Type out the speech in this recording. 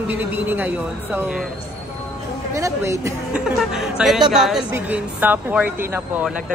Binibini ngayon. So, cannot wait. Let So yun the battle guys, begins. Top 40 na po.